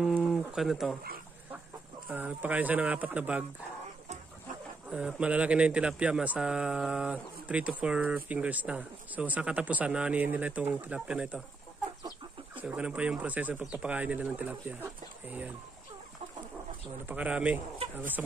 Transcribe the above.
Ano to, nagpakain siya ng apat na bag. At malalaki na yung tilapia, masa 3 to 4 fingers na. So sa katapusan, naanihin nila itong tilapia na ito. So ganun pa yung proseso ng pagpapakain nila ng tilapia. Ayan. So napakarami. Sa